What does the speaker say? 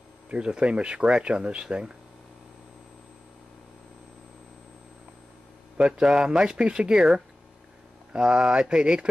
There's a famous scratch on this thing. But nice piece of gear. I paid